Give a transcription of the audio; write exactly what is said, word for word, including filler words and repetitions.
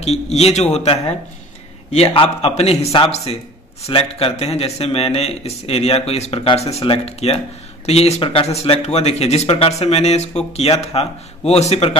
कि ये जो होता है ये आप अपने हिसाब से सिलेक्ट करते हैं। जैसे मैंने इस एरिया को इस प्रकार से सिलेक्ट किया तो ये इस प्रकार से सिलेक्ट हुआ। देखिए जिस प्रकार से मैंने इसको किया था वो उसी प्रकार।